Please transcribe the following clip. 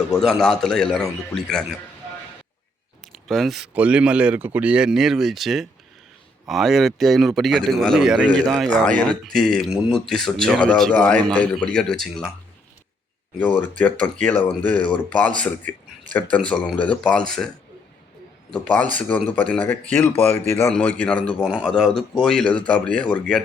போது அந்த ஆற்றுல எல்லாரும் வந்து குளிக்கிறாங்க. ஃப்ரெண்ட்ஸ், கொல்லிமலையில் இருக்கக்கூடிய நீர்வீழ்ச்சி 1500 படிக்கட்டுக்கு வந்து இறங்கி தான் 1300 சொச்சம், அதாவது 1500 படிக்கட்டு வச்சிங்களா. இங்கே ஒரு தீர்த்தம் கீழே வந்து ஒரு பால்ஸ் இருக்குது. தீர்த்தம்னு சொல்ல முடியாது, பால்ஸு. இந்த பால்ஸுக்கு வந்து பார்த்திங்கனாக்கா கீழ் பகுதி தான் நோக்கி நடந்து போகணும். அதாவது கோயில் எதிர்த்தாப்படியே ஒரு கேட்.